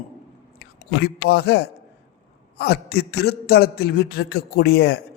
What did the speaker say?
குறிப்பாக அத்திருத்தலத்தில் வீற்றிருக்கக்கூடிய